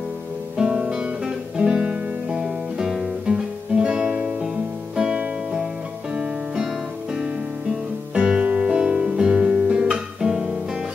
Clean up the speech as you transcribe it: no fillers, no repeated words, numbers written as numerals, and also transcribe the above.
(no speech)